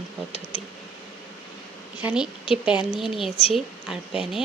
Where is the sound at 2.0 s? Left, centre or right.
Centre.